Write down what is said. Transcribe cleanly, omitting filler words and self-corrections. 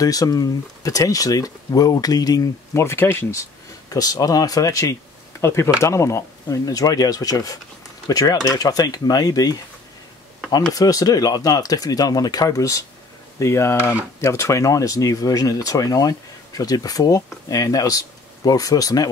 Do some potentially world-leading modifications, because I don't know if actually other people have done them or not. I mean, there's radios which are out there, which I think maybe I'm the first to do. Like I've definitely done one of the Cobras. The other 29 is a new version of the 29, which I did before, and that was world first on that one.